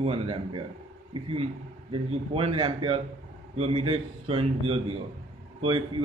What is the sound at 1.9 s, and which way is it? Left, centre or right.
A man's voice, right.